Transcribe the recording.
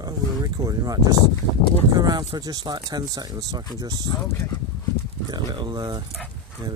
Oh, we're recording, right, just walk around for just like 10 seconds so I can just get a little, here.